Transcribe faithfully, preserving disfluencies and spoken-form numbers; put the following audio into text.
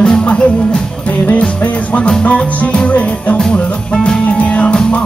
In my head, baby's face when the note she read, don't look for me here no more.